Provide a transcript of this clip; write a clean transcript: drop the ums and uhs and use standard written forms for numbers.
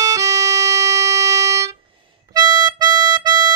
(no speech)